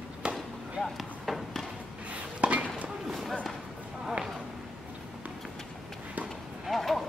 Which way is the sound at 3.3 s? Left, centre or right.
Centre.